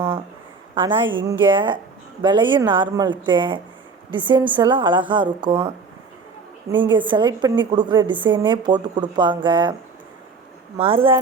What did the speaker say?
ஆனால் இங்கே விலையும் நார்மல் தான். டிசைன்ஸ் எல்லாம் அழகாக இருக்கும். நீங்கள் செலக்ட் பண்ணி கொடுக்குற டிசைனே போட்டு கொடுப்பாங்க. மருதாணி.